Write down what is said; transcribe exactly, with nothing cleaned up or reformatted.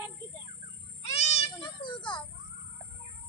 একটা ফুল গাছ।